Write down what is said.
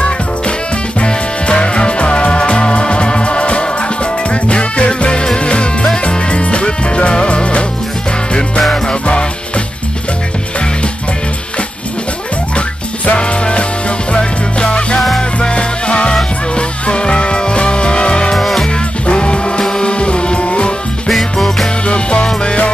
Panama. You can live, make peace with the doves in Panama. Sunset complexion, dark eyes and heart so full. Ooh, people beautiful, they